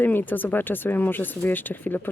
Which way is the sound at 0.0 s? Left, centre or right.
Centre.